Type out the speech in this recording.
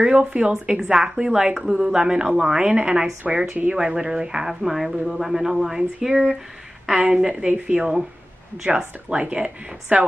Material feels exactly like Lululemon Align, and I swear to you, I literally have my Lululemon Aligns here and they feel just like it. So